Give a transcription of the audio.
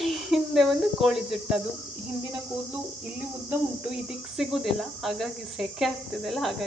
ಹಿಂದೆ ಒಂದು ಕೋಳಿ ಜುಟ್ಟದು. ಹಿಂದಿನ ಕೂದಲು ಇಲ್ಲಿ ಉದ್ದ ಉಂಟು, ಇದಕ್ಕೆ ಸಿಗುವುದಿಲ್ಲ, ಹಾಗಾಗಿ ಸೆಕೆ ಆಗ್ತದಲ್ಲ, ಹಾಗಾಗಿ.